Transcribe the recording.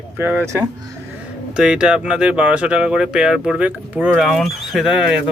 Pair আছে। তো এইটা আপনাদের 1200 টাকা করে পেয়ার পড়বে, পুরো রাউন্ড ফেদার আর এত।